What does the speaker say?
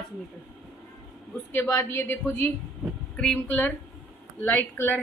Metre. उसके बाद ये देखो जी, cream colour, light colour.